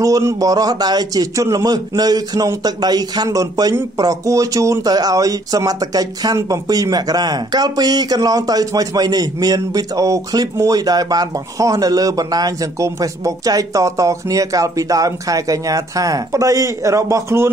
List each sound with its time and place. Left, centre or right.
0.0 s speech: right